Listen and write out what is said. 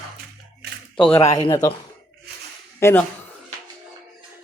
Ito, garahe na to. Ayun o.